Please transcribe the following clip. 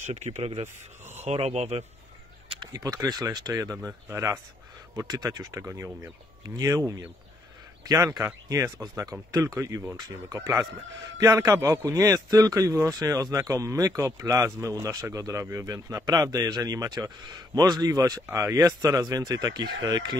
Szybki progres chorobowy. I podkreślę jeszcze jeden raz, bo czytać już tego nie umiem. Nie umiem. Pianka nie jest oznaką tylko i wyłącznie mykoplazmy. Pianka w oku nie jest tylko i wyłącznie oznaką mykoplazmy u naszego drobiu, więc naprawdę, jeżeli macie możliwość, a jest coraz więcej takich